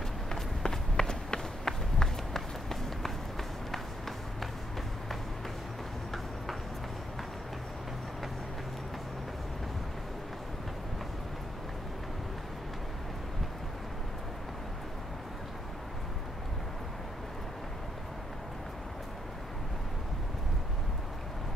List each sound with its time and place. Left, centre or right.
0.3 s run: centre